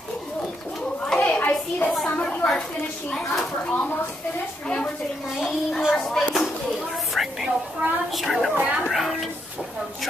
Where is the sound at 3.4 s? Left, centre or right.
Centre.